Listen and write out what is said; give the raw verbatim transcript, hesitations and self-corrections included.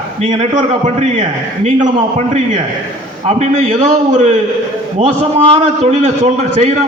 நீங்கள் நெட்வொர்க்காக பண்ணுறீங்க, நீங்களுமா பண்ணுறீங்க அப்படின்னு ஏதோ ஒரு மோசமான தொழிலை சொல்ற செய்கிற.